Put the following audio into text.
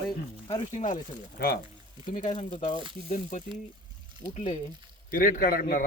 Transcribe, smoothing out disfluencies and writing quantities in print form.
Harvesting आले सगळं. तुम्ही काय सांगता होता की गणपती उठले की रेट काढणार.